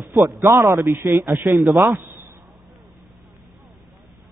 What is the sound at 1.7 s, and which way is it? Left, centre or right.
Speech, centre.